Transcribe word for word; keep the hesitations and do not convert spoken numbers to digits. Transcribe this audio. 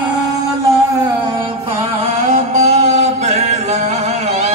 बाबा बेला।